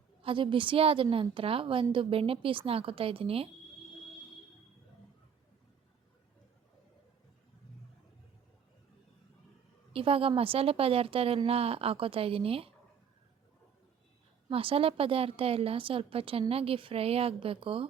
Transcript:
ಅದು ಬಿಸಿ ಆದ ನಂತರ ಒಂದು ಬೆಣ್ಣೆ ಪೀಸ್ನ ಹಾಕೋತಾ ಇದ್ದೀನಿ. ಇವಾಗ ಮಸಾಲೆ ಪದಾರ್ಥಗಳನ್ನ ಹಾಕೋತಾ ಇದ್ದೀನಿ. ಮಸಾಲೆ ಪದಾರ್ಥ ಎಲ್ಲ ಸ್ವಲ್ಪ ಚೆನ್ನಾಗಿ ಫ್ರೈ ಆಗಬೇಕು.